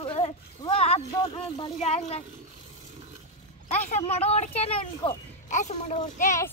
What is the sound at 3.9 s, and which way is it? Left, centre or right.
Speech, left.